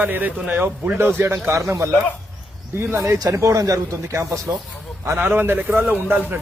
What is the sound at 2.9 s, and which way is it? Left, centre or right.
Speech, right.